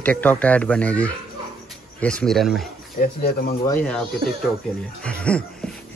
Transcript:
TikTok add बनेगी इस mirror में। इसलिए तो मंगवाई है आपके टिकटॉक के लिए।